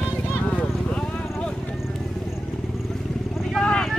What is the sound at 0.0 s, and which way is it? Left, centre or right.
Clip-clop, left.